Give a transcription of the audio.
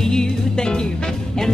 You. Thank you. And